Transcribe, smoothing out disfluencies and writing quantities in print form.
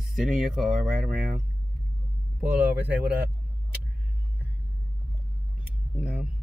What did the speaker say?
Sit in your car, ride around, pull over, say what up. You know.